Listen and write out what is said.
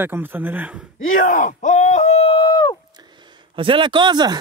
¿Cómo están de lejos? Así es la cosa.